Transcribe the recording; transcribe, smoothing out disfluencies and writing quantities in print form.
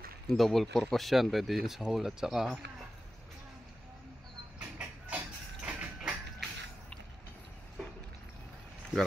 Double purpose yan. Pwede yun sa hole at saka.